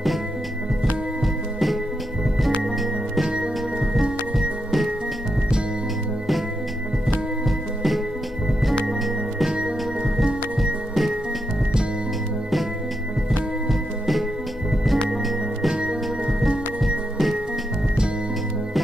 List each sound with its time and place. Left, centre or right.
1.2 s music: centre
3.9 s music: centre
7.4 s music: centre
10.1 s music: centre
13.7 s music: centre
15.8 s music: right
16.4 s music: centre